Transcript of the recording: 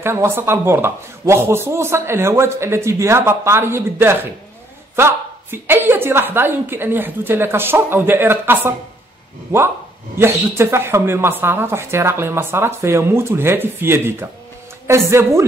وسط البوردة، وخصوصا الهواتف التي بها بطارية بالداخل. ففي أي لحظة يمكن أن يحدث لك الشورت أو دائرة قصر، ويحدث تفحم للمسارات واحتراق للمسارات، فيموت الهاتف في يدك. الزبون.